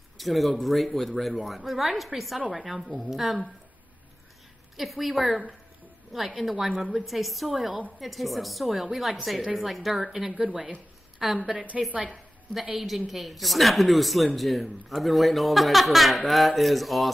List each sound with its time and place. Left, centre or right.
0.2 s a woman's voice: centre
4.7 s a woman's voice: centre
6.5 s a woman's voice: centre
7.1 s a woman's voice: centre
10.3 s speech: centre
11.5 s a woman's voice: right
12.7 s a woman's voice: centre